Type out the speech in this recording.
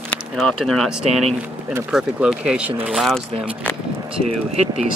And often they're not standing in a perfect location that allows them to hit these.